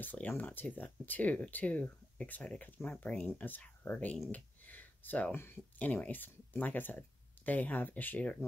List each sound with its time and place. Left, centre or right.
0.0 s speech: left
4.3 s a sound: left
5.3 s speech: left
5.8 s speech: left